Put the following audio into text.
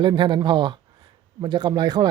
เล่นแค่นั้นพอ มันจะกำไรเท่าไหร่